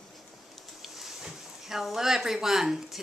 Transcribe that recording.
Hello everyone.